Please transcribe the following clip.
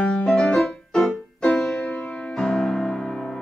(no speech)